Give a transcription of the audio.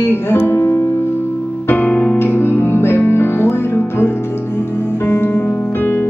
Que me muero por tener.